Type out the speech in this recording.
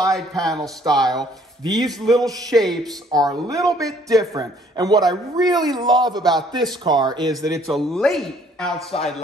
Side panel style. These little shapes are a little bit different. And what I really love about this car is that it's a late outside.